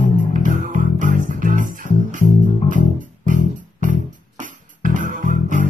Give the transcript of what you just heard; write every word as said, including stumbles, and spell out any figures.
Another one bites the dust. Another one bites.